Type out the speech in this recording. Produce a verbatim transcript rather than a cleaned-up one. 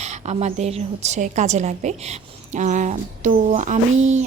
আমাদের হচ্ছে কাজে লাগবে। তো আমি।